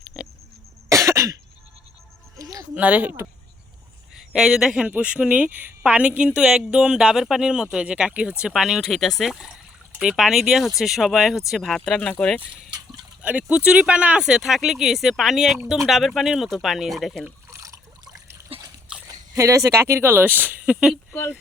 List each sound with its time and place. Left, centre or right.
0.1 s cough: centre
0.9 s cough: right
2.4 s a sound: right
2.7 s speech: right
4.3 s a woman's voice: centre
12.2 s speech: centre
13.2 s a woman's voice: centre
17.5 s water: right
18.3 s trickle: right
19.0 s speech: right